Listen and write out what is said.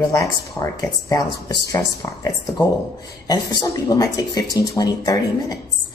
Relaxed part gets balanced with the stress part. That's the goal. And for some people, it might take 15, 20, 30 minutes.